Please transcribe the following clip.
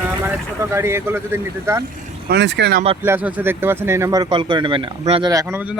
মানে ছোটো গাড়ি, এগুলো যদি নিতে চান, অন স্ক্রিনে নাম্বার ফ্ল্যাশ হচ্ছে, দেখতে পাচ্ছেন, এই নাম্বারে কল করে নেবেন। আপনারা যারা এখনও পর্যন্ত।